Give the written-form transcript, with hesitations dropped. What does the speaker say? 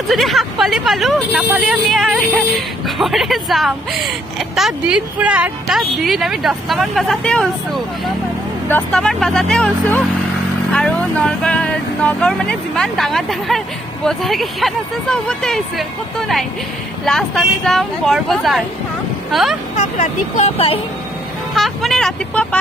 যদি শাক পালি পালো, নাপালি আমি আৰু ঘৰে যাম। এটা দিন, পুৰা এটা দিন। আমি 10টামান বজাতে হৈছো, 10টামান বজাতে হৈছো। আৰু নগাঁৱৰ মানে যিমান ডাঙৰ ডাঙৰ বজাৰ কেইখন আছে, চবতে আহিছো, ক'তো নাই। লাষ্ট আমি যাম বৰবজাৰ। হা, শাক ৰাতিপুৱা পাই। শাক মানে ৰাতিপুৱা পাই।